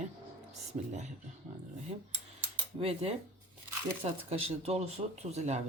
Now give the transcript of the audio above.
Bismillahirrahmanirrahim. Ve de bir tatlı kaşığı dolusu tuz ilave.